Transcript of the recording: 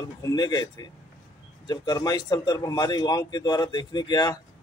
घूमने गए थे। जब कर्मा स्थल तरफ हमारे युवाओं के द्वारा देखने गया।